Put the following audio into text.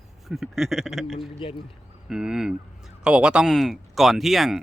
มันเย็น เขาบอกว่าต้องก่อนเที่ยง